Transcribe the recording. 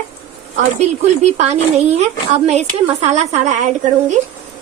और बिल्कुल भी पानी नहीं है। अब मैं इसमें मसाला सारा ऐड करूंगी।